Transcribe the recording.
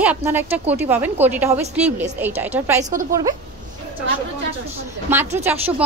আপনারা একটা কোটি পাবেন, কোটিটা হবে স্লিভলেস। এটার প্রাইস কত পড়বে? মাত্র 450।